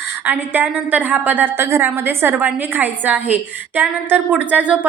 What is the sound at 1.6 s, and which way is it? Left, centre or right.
A woman's voice, right.